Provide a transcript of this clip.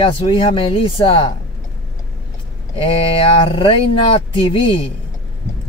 A su hija Melissa, a Reina TV.